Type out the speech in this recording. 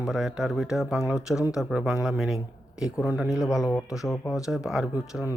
আয়াতটা আরবিটা বাংলা উচ্চারণ, তারপরে বাংলা মিনিং। এই কোরআনটা নিলে ভালো অর্থ সহ পাওয়া যায় বা আরবি উচ্চারণ।